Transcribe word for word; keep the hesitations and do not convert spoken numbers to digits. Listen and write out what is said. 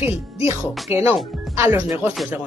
Gil dijo que no a los negocios de